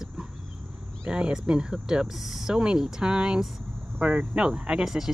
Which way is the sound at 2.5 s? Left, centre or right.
Centre.